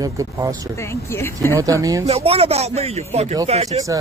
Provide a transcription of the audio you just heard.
You have good posture. Thank you. Do you know what that means? Now what about me, you fucking faggot?